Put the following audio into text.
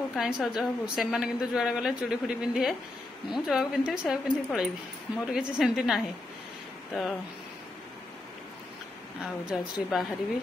କାହିଁ ସଜ ହବୁ? ସେମାନେ କିନ୍ତୁ ଯୁଆଡ଼େ ଗଲେ ଚୁଡ଼ି ଫୁଡ଼ି ପିନ୍ଧିବେ, ମୁଁ ଯୋଉଆକୁ ପିନ୍ଧିବି ସେଇଆକୁ ପିନ୍ଧିକି ପଳେଇବି, ମୋର କିଛି ସେମିତି ନାହିଁ। ତ ଆଉ ଯାଉଛି ଟିକେ ବାହାରିବି।